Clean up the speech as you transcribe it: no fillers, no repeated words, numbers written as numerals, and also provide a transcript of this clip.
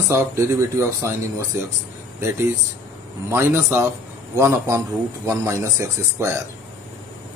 Of derivative of sine inverse x, that is minus of 1 upon root 1 minus x square.